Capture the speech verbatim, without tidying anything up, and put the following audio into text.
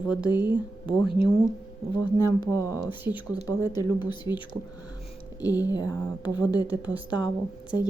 Води, вогню, вогнем по свічку запалити, любу свічку і поводити по ставу. Це є.